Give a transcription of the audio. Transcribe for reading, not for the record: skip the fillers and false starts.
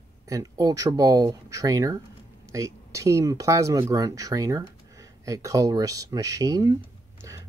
An Ultra Ball Trainer, a Team Plasma Grunt Trainer, a Colress Machine,